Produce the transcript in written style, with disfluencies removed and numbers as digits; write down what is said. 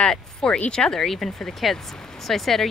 For each other, even for the kids. So I said, are